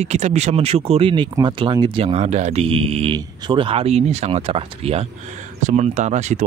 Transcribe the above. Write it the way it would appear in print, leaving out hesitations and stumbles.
Kita bisa mensyukuri nikmat langit yang ada di sore hari ini sangat cerah ceria. Sementara situasi